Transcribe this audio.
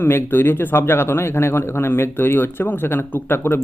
মেঘ তৈরি হচ্ছে, সব জায়গাতে নয়, এখানে মেঘ তৈরি হচ্ছে এবং সেখানে টুকটাক করে।